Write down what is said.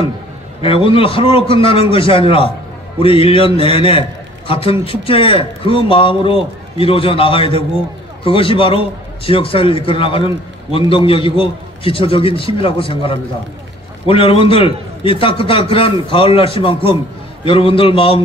오늘 하루로 끝나는 것이 아니라 우리 1년 내내 같은 축제의 그 마음으로 이루어져 나가야 되고 그것이 바로 지역사회를 이끌어 나가는 원동력이고 기초적인 힘이라고 생각합니다. 오늘 여러분들 이 따끈따끈한 가을 날씨만큼 여러분들 마음.